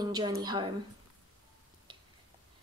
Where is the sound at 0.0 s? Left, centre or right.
Centre.